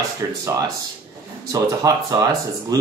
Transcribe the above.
Mustard sauce. So it's a hot sauce, it's gluten.